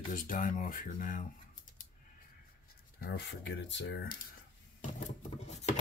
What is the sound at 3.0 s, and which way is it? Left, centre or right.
Speech, left.